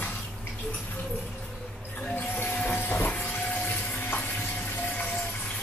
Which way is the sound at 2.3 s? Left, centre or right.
Left.